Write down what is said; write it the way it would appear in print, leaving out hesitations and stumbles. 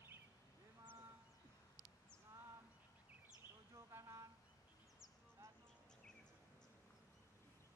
5, 6, 7 kanan. 1.